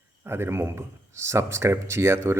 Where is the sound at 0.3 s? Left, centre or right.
Right.